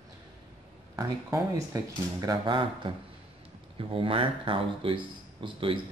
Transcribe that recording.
Aí, com a estequinha gravata, eu vou marcar os dois.